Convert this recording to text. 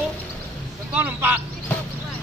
2包200。